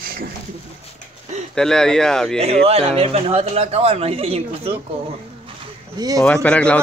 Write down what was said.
Usted le daría viejita. Bueno, nosotros lo acabamos, en Cuzuco. O va a esperar que la